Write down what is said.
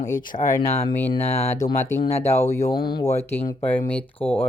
HR namin na dumating na daw yung working permit ko.